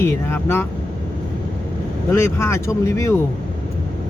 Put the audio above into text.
นะครับเนาะ ก็เลยพาชมรีวิว